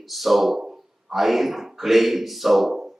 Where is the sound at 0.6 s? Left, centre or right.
Right.